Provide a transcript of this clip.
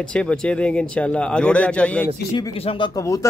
अच्छे बच्चे देंगे इंशाल्लाह। आगे जाके जोड़े चाहिए, किसी भी किस्म का कबूतर।